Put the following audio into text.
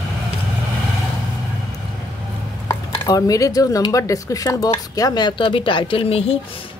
और मेरे जो number description box, क्या मैं तो अभी टाइटल में ही।